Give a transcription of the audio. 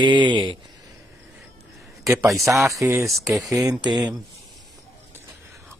Qué paisajes, qué gente.